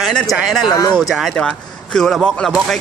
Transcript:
ไอ้นั่นใช่ ไอ้นั่นเราโลใช่ แต่ว่าคือเราบอก